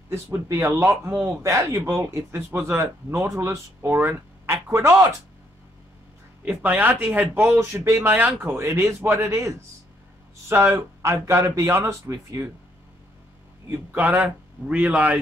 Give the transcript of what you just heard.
This would be a lot more valuable if this was a Nautilus or an Aquanaut. If my auntie had balls, she'd be my uncle. It is what it is. So I've got to be honest with you. You've got to realize